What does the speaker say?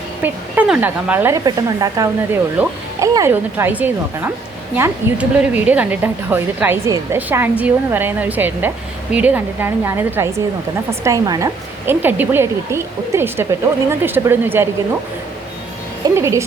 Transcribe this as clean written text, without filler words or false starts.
പെട്ടെന്നുണ്ടാക്കാം, വളരെ പെട്ടെന്ന് ഉണ്ടാക്കാവുന്നതേ ഉള്ളൂ. എല്ലാവരും ഒന്ന് ട്രൈ ചെയ്ത് നോക്കണം. ഞാൻ യൂട്യൂബിലൊരു വീഡിയോ കണ്ടിട്ടാട്ടോ ഇത് ട്രൈ ചെയ്തത്. ഷാൻജിയോ എന്ന് പറയുന്ന ഒരു ചേട്ടന്റെ വീഡിയോ കണ്ടിട്ടാണ് ഞാനിത് ട്രൈ ചെയ്ത് നോക്കുന്നത്. ഫസ്റ്റ് ടൈമാണ്. എനിക്ക് അടിപൊളിയായിട്ട് കിട്ടി, ഒത്തിരി ഇഷ്ടപ്പെട്ടു. നിങ്ങൾക്ക് ഇഷ്ടപ്പെടുമെന്ന് വിചാരിക്കുന്നു. എന്റെ വീഡിയോ.